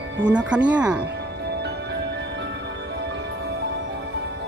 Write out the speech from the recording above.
ดูนะคะเนี่ย